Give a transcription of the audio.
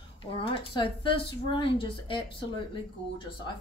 All right, so this range is absolutely gorgeous. I